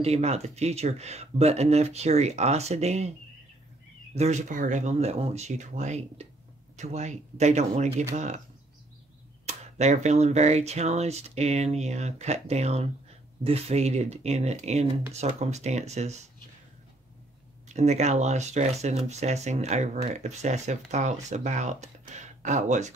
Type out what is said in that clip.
About the future, but enough curiosity. There's a part of them that wants you to wait. To wait. They don't want to give up. They are feeling very challenged and, yeah, cut down, defeated in circumstances. And they got a lot of stress and obsessing over it, obsessive thoughts about what's